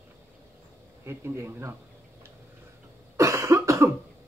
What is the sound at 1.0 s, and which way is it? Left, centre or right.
Speech, right.